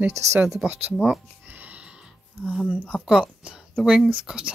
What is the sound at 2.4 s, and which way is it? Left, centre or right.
Speech, centre.